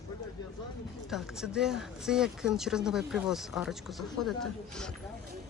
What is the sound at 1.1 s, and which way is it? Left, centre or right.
Speech, centre.